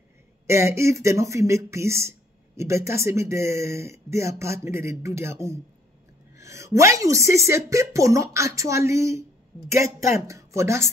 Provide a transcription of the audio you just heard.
If they no fit make peace, e better say make they dey apart, make they do their own. When you see say people not actually get time for that.